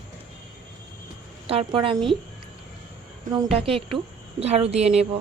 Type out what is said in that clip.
তারপর আমি রুমটাকে একটু ঝাড়ু দিয়ে নেব।